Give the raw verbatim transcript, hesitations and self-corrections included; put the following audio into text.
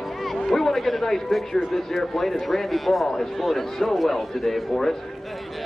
We want to get a nice picture of this airplane as Randy Ball has flown it so well today for us.